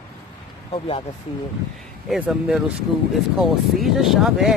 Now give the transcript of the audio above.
Hope y'all can see it. It's a middle school. It's called Cesar Chavez.